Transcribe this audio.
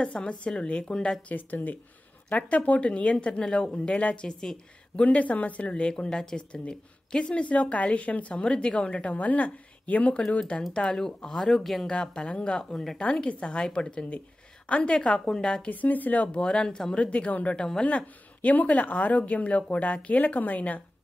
సమస్యలు లేకుండా చేస్తుంది. రక్తపోటు నియంత్రణలో ఉండేలా చేసి గుండె సమస్యలు లేకుండా చేస్తుంది. కిస్మిస్లో కాల్షియం సమృద్ధిగా ఉండటం వలన ఎముకలు, దంతాలు ఆరోగ్యంగా బలంగా ఉండటానికి సహాయపడుతుంది. అంతేకాకుండా కిస్మిస్లో బోరాన్ సమృద్ధిగా ఉండటం వలన ఎముకల ఆరోగ్యంలో కూడా కీలకమైన